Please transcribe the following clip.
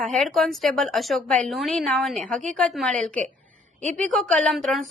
Head constable અશોકભાઈ લુણી નાઓને હકીકત મળેલ કે ઇપીકો કલમ 300.